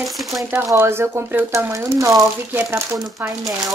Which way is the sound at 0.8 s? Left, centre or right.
Right.